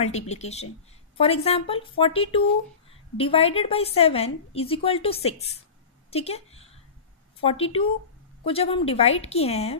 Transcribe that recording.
Multiplication. For example 42 divided by 7 is equal to 6। ठीक है, 42 को जब हम डिवाइड किए हैं।